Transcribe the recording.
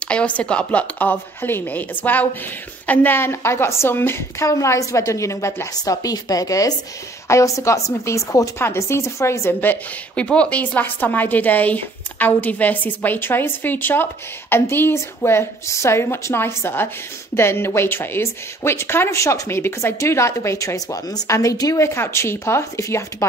I also got a block of halloumi as well. And then I got some caramelised red onion and red Leicester beef burgers. I also got some of these quarter pounders. These are frozen, but we bought these last time I did a Aldi versus Waitrose food shop, and these were so much nicer than Waitrose, which kind of shocked me because I do like the Waitrose ones and they do work out cheaper if you have to buy.